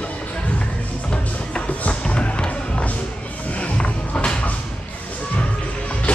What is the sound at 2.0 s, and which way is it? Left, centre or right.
Music, left.